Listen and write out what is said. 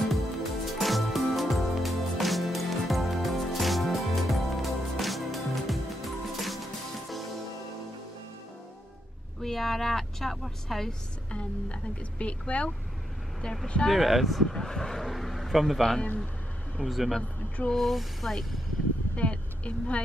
We are at Chatworth's house and I think it's Bakewell, Derbyshire. There it is. From the van. We'll zoom in. We drove like 30 miles.